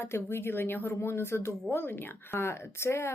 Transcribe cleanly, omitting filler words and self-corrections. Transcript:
Виділення гормону задоволення, це.